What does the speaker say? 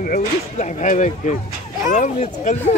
معولش طلع بحال هكاك، راه ملي تقلب.